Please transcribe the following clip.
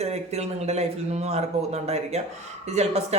വ്യക്തികൾ നിങ്ങളുടെ ലൈഫിൽ നിന്ന് മാറി പോകുന്നുണ്ടായിരിക്കാം. ഇത് ചിലപ്പോൾ.